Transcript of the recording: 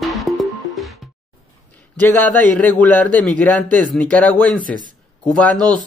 Llegada irregular de migrantes nicaragüenses, cubanos.